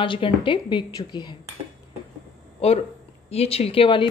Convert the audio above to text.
5 घंटे भीग चुकी है और ये छिलके वाली।